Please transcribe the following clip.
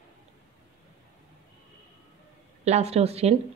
Last question.